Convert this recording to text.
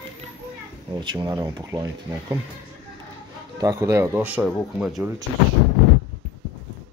Ovo ćemo naravno pokloniti nekom. Tako da evo, došao je Vuk M. Đuričić.